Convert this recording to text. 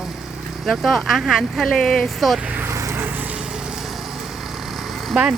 แล้วก็อาหารทะเลสด บ้าน